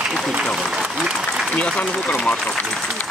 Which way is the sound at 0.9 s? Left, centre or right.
Centre.